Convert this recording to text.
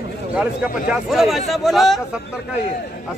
40 का, 50 का, बोलो भाई साहब, बोलो। 60 का, 70 का ये।